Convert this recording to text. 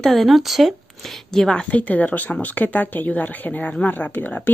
De noche lleva aceite de rosa mosqueta que ayuda a regenerar más rápido la piel.